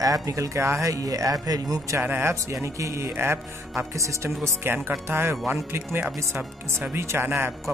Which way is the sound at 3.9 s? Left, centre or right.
Right.